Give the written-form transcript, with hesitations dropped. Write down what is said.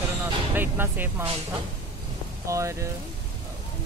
Corona हो सकता है, इतना सेफ माहौल था। और।